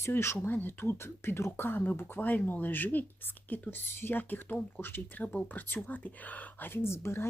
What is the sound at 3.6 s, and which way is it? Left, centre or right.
Speech, left.